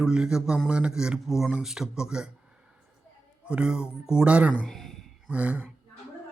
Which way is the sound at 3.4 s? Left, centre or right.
Centre.